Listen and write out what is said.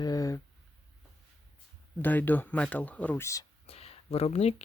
Дайдо Metal Русь. Виробник.